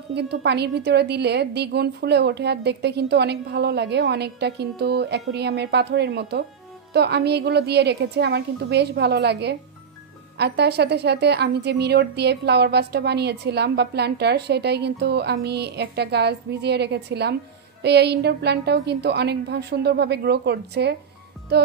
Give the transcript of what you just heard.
কিন্তু পানির ভিতরে দিলে দ্বিগুণ ফুলে ওঠে আর দেখতে কিন্তু অনেক ভালো লাগে, অনেকটা কিন্তু অ্যাকোরিয়ামের পাথরের মতো। তো আমি এগুলো দিয়ে রেখেছি, আমার কিন্তু বেশ ভালো লাগে। আর তার সাথে সাথে আমি যে মিরর দিয়ে ফ্লাওয়ার বাসটা বানিয়েছিলাম বা প্ল্যান্টার, সেটাই কিন্তু আমি একটা গাছ ভিজিয়ে রেখেছিলাম। তো এই ইনডোর প্ল্যান্টটাও কিন্তু অনেক সুন্দরভাবে গ্রো করছে। তো।